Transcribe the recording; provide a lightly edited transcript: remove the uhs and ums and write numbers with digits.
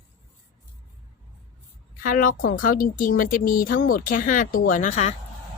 ถ้าล็อกของเขาจริงๆ มันจะมีทั้งหมดแค่ 5 ตัวนะคะ